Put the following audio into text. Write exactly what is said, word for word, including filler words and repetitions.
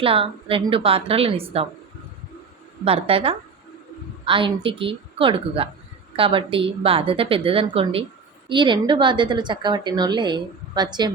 ఇట్లా రెండు పాత్రలను ఇస్తాం, భర్తగా, ఆ ఇంటికి కొడుకుగా. కాబట్టి బాధ్యత పెద్దదనుకోండి. ఈ రెండు బాధ్యతలు చక్కబట్టిన వాళ్ళే వచ్చే.